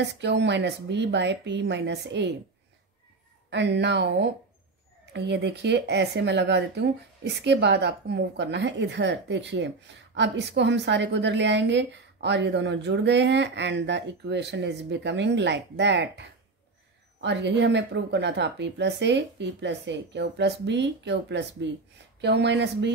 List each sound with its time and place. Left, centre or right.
0.0 s a woman's voice: right
3.4 s a woman's voice: right